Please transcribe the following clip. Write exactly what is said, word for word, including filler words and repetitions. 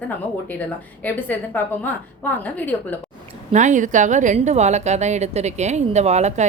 நம்ம ஓட்டிடலாம். எப்படி செய்யுதுன்னு பார்ப்போமா? வாங்க வீடியோக்குள்ளே. நான் இதுக்காக ரெண்டு வாழைக்காய் தான் எடுத்திருக்கேன். இந்த வாழைக்காய்.